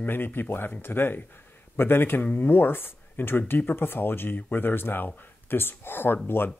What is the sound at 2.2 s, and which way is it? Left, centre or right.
Speech, left.